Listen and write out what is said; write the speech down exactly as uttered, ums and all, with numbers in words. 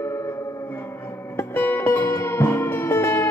(no speech)